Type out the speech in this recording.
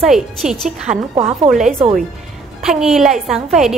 Dậy chỉ trích hắn quá vô lễ rồi. Thanh Y lại dáng vẻ.